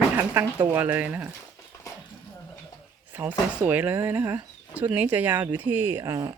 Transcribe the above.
ไม่ทันตั้งตัวเลยนะคะ เสาสวยๆเลยนะคะ ชุดนี้จะยาวอยู่ที่